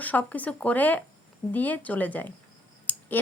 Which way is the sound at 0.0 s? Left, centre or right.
Left.